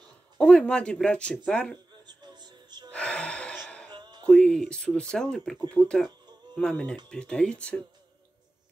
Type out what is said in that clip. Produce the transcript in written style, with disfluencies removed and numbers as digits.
Ovo je mladi bračni par koji su doselili preko puta mamine prijateljice.